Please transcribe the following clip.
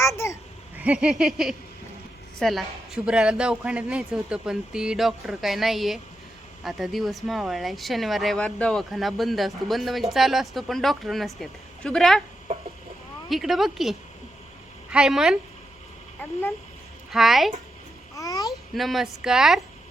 चला, शुभ्राला दवाखान्यात न्यायचं होतं, पण ती डॉक्टर काय नाहीये. आता दिवस मावळलाय. शनिवार रविवार दवाखाना बंद असतो. बंद म्हणजे चालू असतो, पण डॉक्टर नसतात. शुभ्रा, इकडं बघ की. हाय मन. हाय, नमस्कार.